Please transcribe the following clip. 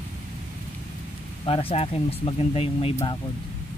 Para sa akin, mas maganda yung may bakod.